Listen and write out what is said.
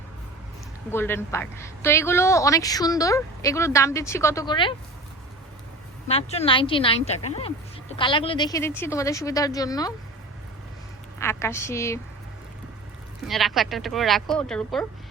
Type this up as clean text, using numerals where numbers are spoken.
Golden part. তো এগুলো অনেক সুন্দর। এগুলোর দাম দিচ্ছি কত করে? মাত্র 99 টাকা। হ্যাঁ, তো কালারগুলো দেখিয়ে দিচ্ছি তোমাদের সুবিধার জন্য। আকাশি রাখো, একটা একটা করে রাখো ওটার উপর।